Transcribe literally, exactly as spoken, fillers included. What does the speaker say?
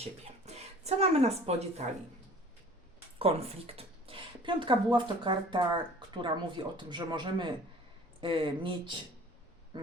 Siebie. Co mamy na spodzie talii? Konflikt. Piątka buław to karta, która mówi o tym, że możemy y, mieć.